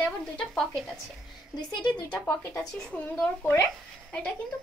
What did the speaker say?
আবার দুইটা পকেট আছে, দুই সাইডে দুইটা পকেট আছে সুন্দর করে। এটা কিন্তু।